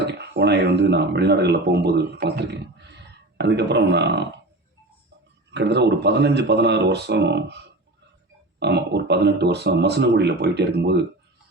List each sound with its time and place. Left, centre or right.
0.0 s speech: right
5.5 s speech: right